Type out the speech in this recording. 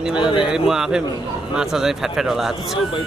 जाँदाखेरि म आफै माछा चाहिँ फ्याट फ्याट होला।